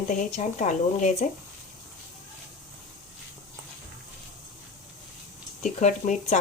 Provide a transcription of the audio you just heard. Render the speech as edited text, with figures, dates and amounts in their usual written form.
हे छान कालवून घ्यायचं आहे. तिखट मीठ.